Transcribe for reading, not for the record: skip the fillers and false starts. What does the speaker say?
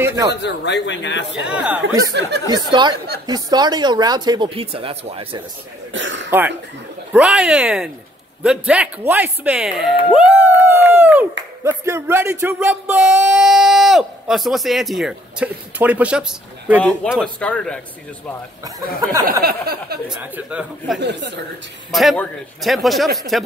No. Dylan's a right-wing asshole. Yeah. He's starting a round table pizza. That's why I say this. All right. Brian, the Deck Weissman. Woo! Let's get ready to rumble! Oh, so what's the ante here? 20 push-ups? One of the starter decks you just bought. Match it though. My mortgage. 10 push-ups? 10.